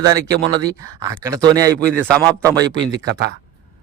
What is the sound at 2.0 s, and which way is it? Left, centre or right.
Speech, centre.